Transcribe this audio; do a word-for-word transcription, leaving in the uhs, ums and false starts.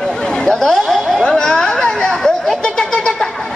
Dạ thế. Vâng ạ.